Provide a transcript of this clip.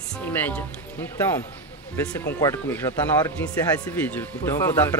Em média. Então, vê se você concorda comigo, já tá na hora de encerrar esse vídeo. Então eu vou dar pra